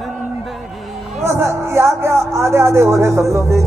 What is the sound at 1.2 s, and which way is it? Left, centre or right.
Speech, right.